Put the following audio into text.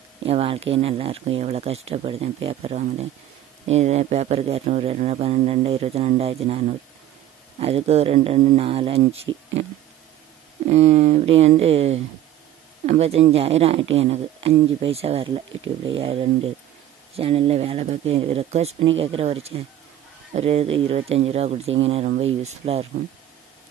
என் வாழ்க்கையே நல்லாயிருக்கும். எவ்வளோ கஷ்டப்படுதேன், பேப்பர் வாங்குதேன். இது பேப்பருக்கு 200 200 12 ரெண்டு 22,400, அதுக்கு ஒரு 2 2 4 5, இப்படி வந்து 55,000 ஆகிட்டு எனக்கு 5 பைசா வரல. யூடியூப்பில் 2 சேனலில் வேலை பார்க்க ரெக்வஸ்ட் பண்ணி கேட்குற ஒரு 25 ரூபா கொடுத்தீங்கன்னா ரொம்ப யூஸ்ஃபுல்லாக இருக்கும்.